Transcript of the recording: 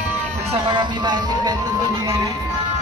Bersama kami Batik Band tentunya.